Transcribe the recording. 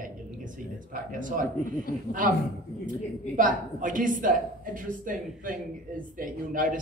Your Legacy that's parked outside. But I guess the interesting thing is that you'll notice